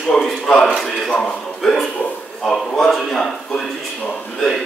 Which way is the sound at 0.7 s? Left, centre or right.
Centre.